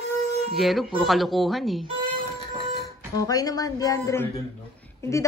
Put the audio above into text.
Jello, puro kalokohan eh. Okay naman, DeAndre. Hindi.